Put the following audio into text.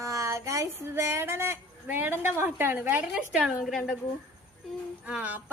Guys, വേടന്റെ പാട്ടാണ്. വേടനെ ഇഷ്ടമാണോ നിങ്ങൾക്ക് രണ്ടക്കും? ആ, അപ്പൊ.